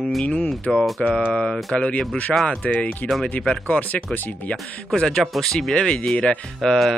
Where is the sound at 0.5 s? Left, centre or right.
Centre.